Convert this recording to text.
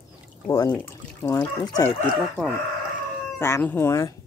โอ้ อันหัวมันใส่ติดมาพร้อม สามหัว